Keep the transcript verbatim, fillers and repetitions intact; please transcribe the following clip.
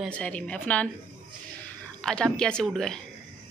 सहरी में। अफनान, आज आप कैसे उठ गए?